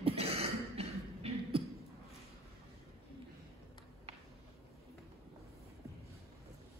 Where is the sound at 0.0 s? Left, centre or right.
Right.